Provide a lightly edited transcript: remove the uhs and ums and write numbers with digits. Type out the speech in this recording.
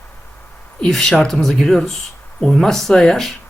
If şartımızı giriyoruz. Uymazsa eğer.